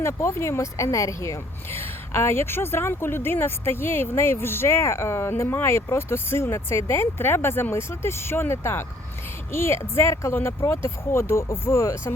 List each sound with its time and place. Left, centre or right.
0.0 s a woman's voice: left